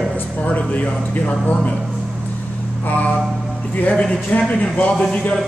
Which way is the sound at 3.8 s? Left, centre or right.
Left.